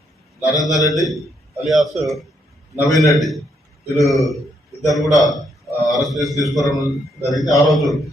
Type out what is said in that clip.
Narender Reddy alias Naveen Reddy, వీళ్ళు ఇద్దరు కూడా అరెస్ట్ చేసి తీసుకోవడం జరిగింది. ఆ రోజు.